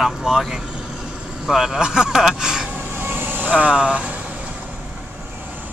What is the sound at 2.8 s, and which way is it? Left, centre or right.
Vehicle, right.